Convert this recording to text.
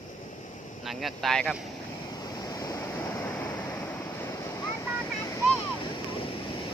นางเงือกตายครับ